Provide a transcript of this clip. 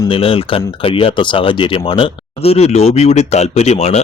നിലനിൽക്കാൻ കഴിയാത്ത സാഹചര്യമാണ്. അതൊരു ലോബിയുടെ താല്പര്യമാണ്.